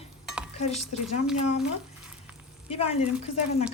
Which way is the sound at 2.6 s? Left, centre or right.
Left.